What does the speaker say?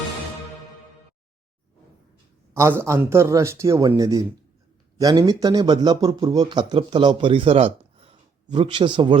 आज आंतरराष्ट्रीय वन्य दिन. या निमित्ताने बदलापूर पूर्व कात्रप तलाव परिसरात वृक्ष संवर्धन.